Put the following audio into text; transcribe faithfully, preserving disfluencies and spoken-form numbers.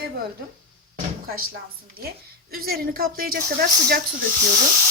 Böldüm. Çabuk haşlansın diye. Üzerini kaplayacak kadar sıcak su döküyorum.